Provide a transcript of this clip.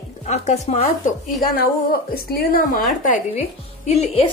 ಅಕಸ್ಮಾತ್ ಈಗ ನಾವು ಸ್ಲೀವ್ ನ ಮಾಡ್ತಾ ಇದೀವಿ, ಇಲ್ಲಿ.